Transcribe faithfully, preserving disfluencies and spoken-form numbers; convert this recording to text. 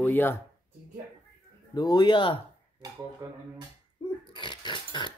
Luya. Luya. Ano.